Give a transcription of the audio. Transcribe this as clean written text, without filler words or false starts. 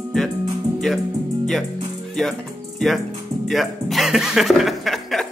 Yeah.